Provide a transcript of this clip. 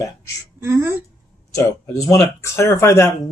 Batch. Mm-hmm. So I just want to clarify that.